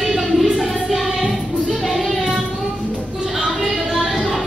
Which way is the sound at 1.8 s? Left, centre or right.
Centre.